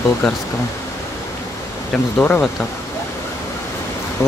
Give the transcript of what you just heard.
Болгарского. Прям здорово так.